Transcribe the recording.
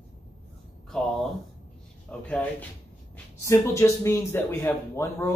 Column, okay? Simple just means that we have one row.